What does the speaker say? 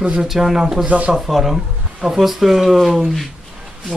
11 ani am fost dat afară. A fost